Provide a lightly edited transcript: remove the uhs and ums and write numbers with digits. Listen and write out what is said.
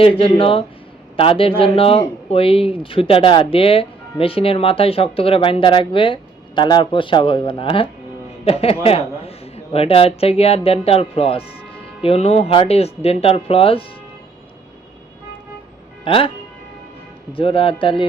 জন্য তাদের জন্য ওই সুতাটা দিয়ে মেশিনের মাথায় শক্ত করে বাইন্ধা রাখবে, তাহলে আর প্রস্রাব হইবে না। ওটা হচ্ছে গিয়া dental floss. You know what is dental floss? হ্যাঁ, জোড়া তালি।